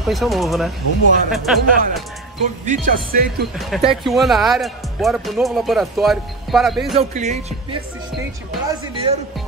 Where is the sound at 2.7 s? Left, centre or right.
Right.